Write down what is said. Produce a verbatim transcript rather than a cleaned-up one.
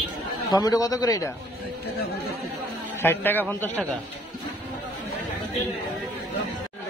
Tomato কত করে এটা? ষাট টাকা পঞ্চাশ টাকা।